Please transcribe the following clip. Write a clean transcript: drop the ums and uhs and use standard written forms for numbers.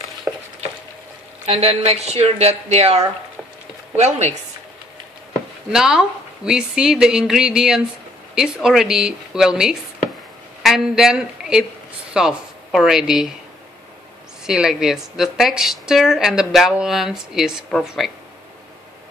And then make sure that they are well mixed. Now we see the ingredients is already well mixed and then it's soft already. See, like this. The texture and the balance is perfect.